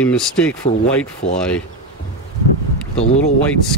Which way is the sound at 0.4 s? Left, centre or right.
Centre.